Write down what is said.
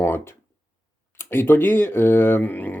От. І тоді.